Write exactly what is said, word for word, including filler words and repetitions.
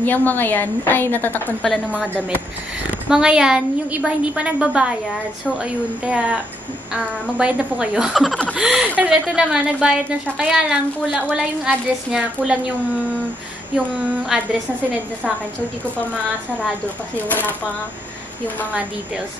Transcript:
Yung mga yan ay natatakpan pala ng mga damit. Mga yan, yung iba hindi pa nagbabayad. So, ayun. Kaya, uh, magbayad na po kayo. Ito naman, nagbayad na siya. Kaya lang, kula, wala yung address niya. Kulang yung, yung address na sinend niya sa akin. So, hindi ko pa masarado kasi wala pa yung mga details.